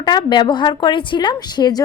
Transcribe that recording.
ব্যবহার করেছিলাম। সেজন্য।